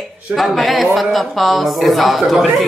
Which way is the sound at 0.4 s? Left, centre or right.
Centre.